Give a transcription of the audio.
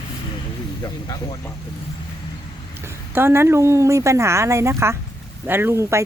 เขาวิ่งจากมันโป๊ะปะเป็น ตอนนั้นลุงมีปัญหาอะไรนะคะลุงไป